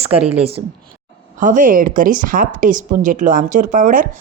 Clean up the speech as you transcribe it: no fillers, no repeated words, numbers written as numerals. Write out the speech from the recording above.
કરી લઈશું. હવે એડ કરીશ હાફ ટીસ્પૂન જેટલો આમચૂર પાવડર.